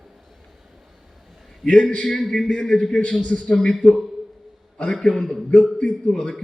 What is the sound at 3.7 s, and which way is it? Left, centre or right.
Speech, centre.